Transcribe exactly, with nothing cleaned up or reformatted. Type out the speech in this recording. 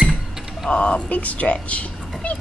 Oh, big stretch. Big